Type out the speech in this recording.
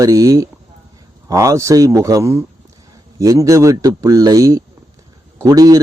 ஆசை முகம், எங்க வீட்டு பிள்ளை,